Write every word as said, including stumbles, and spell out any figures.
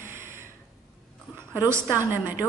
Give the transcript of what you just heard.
Roztáhneme do.